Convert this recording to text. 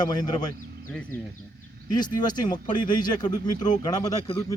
મહેન્દ્રભાઈ? 30 દિવસની. 30 દિવસની મગફળી થઈ છે ખેડૂત મિત્રો. ઘણા બધા ખેડૂત.